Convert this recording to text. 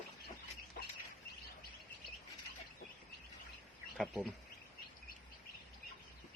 ครับผม